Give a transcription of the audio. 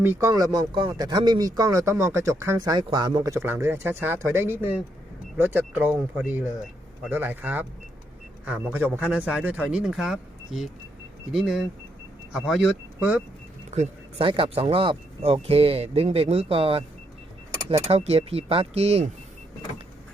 มีกล้องเรามองกล้อง แต่ถ้าไม่มีกล้องเราต้องมองกระจกข้างซ้ายขวามองกระจกหลังด้วยนะช้าๆถอยได้นิดนึง รถจะตรงพอดีเลยพอรถไหลครับ มองกระจกมองข้างด้านซ้ายด้วยถอยนิดนึงครับ อีกนิดนึง พอหยุดปุ๊บคือซ้ายกลับสองรอบ โอเค ดึงเบรกมือก่อน แล้วเข้าเกียร์ P parking.